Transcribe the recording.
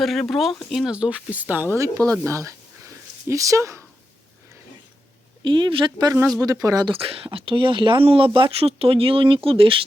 Ребро і наздовж підставили і поладнали. І все. І вже тепер у нас буде порядок. А то я глянула, бачу, то діло нікуди ж.